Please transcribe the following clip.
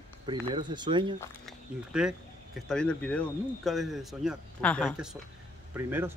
Primero se sueña y usted que está viendo el video nunca deje de soñar, porque hay que primero se